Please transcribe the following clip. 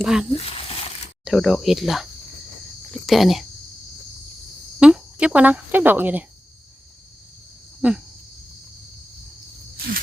บานนะ เท่าดอกเห็ดล่ะ ลึกแต่อันนี้ เก็บก่อนนะจักดอกอยู่เนี่ย